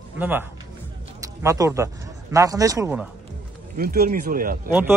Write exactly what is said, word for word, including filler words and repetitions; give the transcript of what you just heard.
Nima? Motorda. Narxi nechi pul buni? o'n to'rt ming so'rayapti. o'n to'rt.